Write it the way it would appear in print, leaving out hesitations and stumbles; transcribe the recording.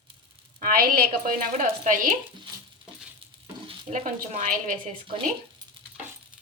Oil లేకపోయినా కూడా వస్తాయి. ఇలా కొంచెం ఆయిల్ వేసేసుకొని.